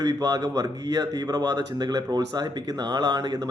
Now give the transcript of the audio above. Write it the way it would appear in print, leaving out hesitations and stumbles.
വിഭാഗം വർഗീയ തീവ്രവാദ ചിന്തകളെ പ്രോത്സാഹിപ്പിക്കുന്ന ആളാണ് എന്ന്.